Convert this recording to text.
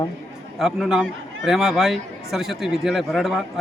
આપનું નામ પ્રેમાભાઈ, સરસ્વતી વિદ્યાલય ભરડવા.